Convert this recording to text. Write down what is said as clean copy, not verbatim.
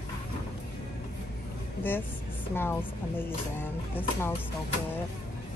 This smells amazing. This smells so good.